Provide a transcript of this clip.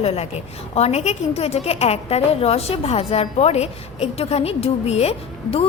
লাগে। অনেকে কিন্তু এটাকে একতারের রসে ভাজার পরে একটুখানি ডুবিয়ে দু